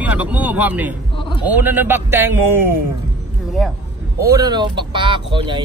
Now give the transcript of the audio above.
มีบักโม่พร้อมนี่ โอ้ นั่นน่ะบักแตงโม อยู่แล้ว โอ้ นั่นน่ะบักปลาคอใหญ่